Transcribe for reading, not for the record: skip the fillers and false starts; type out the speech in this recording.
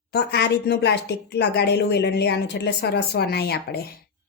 તો આ રીતનું પ્લાસ્ટિક લગાડેલું વેલણ લેવાનું છે, એટલે સરસ વનાય આપણે.